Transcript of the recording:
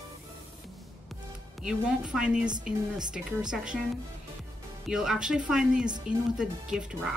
You won't find these in the sticker section. You'll actually find these in with the gift wrap.